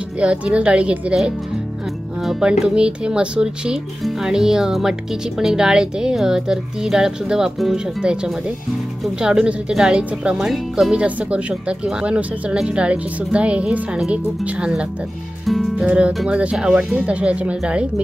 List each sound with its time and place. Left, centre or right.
0.2 s speech: centre
2.4 s speech: centre
10.9 s speech: right
14.1 s speech: right
15.4 s music: centre
15.8 s speech: centre